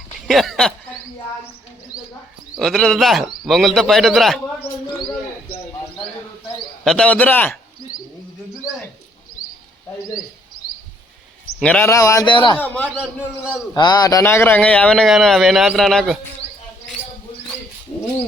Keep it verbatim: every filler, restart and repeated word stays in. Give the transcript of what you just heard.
వద్దురా తాత, బొంగులతో బయట వద్దురా తాత, వద్దురా. ఇంగరా రా వాంతేరా. టనాకరా ఇంకా యావైనా కానీ అవేనాత్రా నాకు.